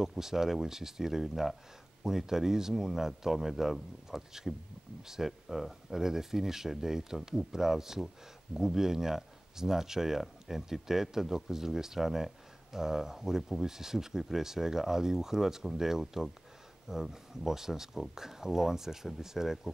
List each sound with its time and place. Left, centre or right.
0.2 s speech: centre